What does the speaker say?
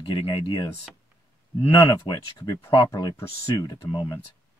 Getting ideas, none of which could be properly pursued at the moment.